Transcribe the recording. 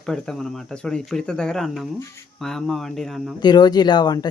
పెడతాం అనమాట. చూడండి, ఈ పిడత దగ్గర అన్నము, మా అమ్మ వండిన అన్నం. ప్రతిరోజు ఇలా వంట.